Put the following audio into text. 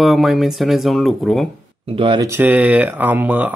Mai menționez un lucru, deoarece am